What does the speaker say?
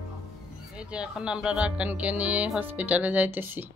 এই যে এখন আমরা রাকানকে নিয়ে হসপিটালে যাইতেছি।